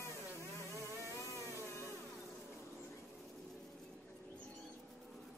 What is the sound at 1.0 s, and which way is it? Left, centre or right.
Motorboat, right.